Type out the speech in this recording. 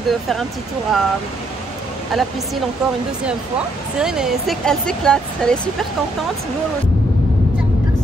De faire un petit tour à la piscine encore une deuxième fois. Cyrine, elle s'éclate, elle est super contente. Nous.